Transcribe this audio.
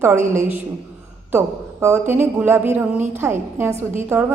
તળી લઈશું. તો તેને ગુલાબી રંગની થાય ત્યાં સુધી તળવા.